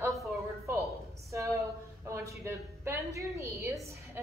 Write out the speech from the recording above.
A forward fold. So I want you to bend your knees.